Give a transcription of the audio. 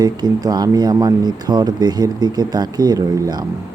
কিন্তু আমি আমার নিথর দেহের দিকে তাকিয়ে রইলাম।